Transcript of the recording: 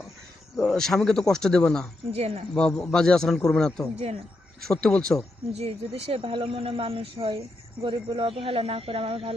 স্বামীকে তো কষ্ট দেবে না? জি না। বা বাজে আচরণ করবে না তো? জি না। সত্যি বলছো? জি, যদি সে ভালো মনে মানুষ হয়, গরিব বলে অবহেলা না করে আমার ভালো।